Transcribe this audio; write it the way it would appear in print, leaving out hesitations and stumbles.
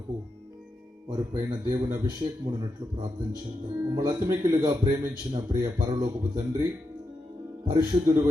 వారి పైన దేవుని అభిషేకమున్నట్లు ప్రార్థన చేద్దాం. మమ్మల్ని అతిమికిలుగా ప్రేమించిన ప్రియ పరలోకపు తండ్రి, పరిశుద్ధుడు.